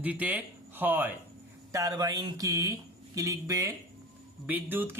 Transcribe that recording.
দিতে হয়। টারবাইন কি? কি লিখবে? বিদ্যুৎ।